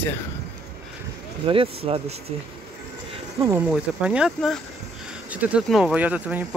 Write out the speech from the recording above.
Дворец сладостей. Ну, Муму, это понятно. Что-то тут новое, я вот этого не помню.